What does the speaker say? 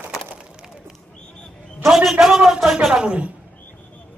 Jodi Debabrata Saikia ডাঙৰীয়া।